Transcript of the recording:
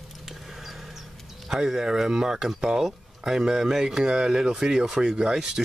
Hi there, Mark and Paul. I'm making a little video for you guys to